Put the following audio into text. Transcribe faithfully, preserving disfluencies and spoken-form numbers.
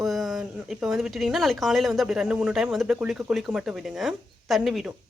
இப்போ வந்து விட்டுட்டிங்கன்னா நாளைக்கு காலையில் வந்து அப்படி ரெண்டு மூணு டைம் வந்து அப்படியே குளிக்க குளிக்க மட்டும் விடுங்க, தண்ணி விடும்.